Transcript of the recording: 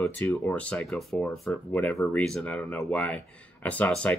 2 or Psycho 4 for whatever reason. I don't know why. I saw Psycho.